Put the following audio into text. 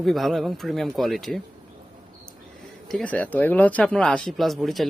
খুবই ভালো এবং প্রিমিয়াম কোয়ালিটি, ঠিক আছে। তো এগুলো হচ্ছে আপনারা 80+ বডি চাইলে।